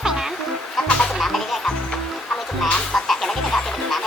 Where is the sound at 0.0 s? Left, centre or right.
Centre.